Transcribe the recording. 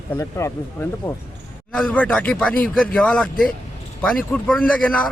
Collector ऑफिसपर्यंत पोहोचलो. 50 रुपये टाकी पाणी विकत घ्यावं लागते. पाणी कुठपर्यंत घेणार?